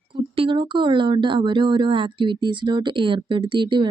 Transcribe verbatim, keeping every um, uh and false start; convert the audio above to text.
കുട്ടികളൊക്കെ ഉള്ളതുകൊണ്ട് അവരെ ഓരോ ആക്ടിവിറ്റീസിലോട്ട് ഏർപ്പെടുത്തിയിട്ട്.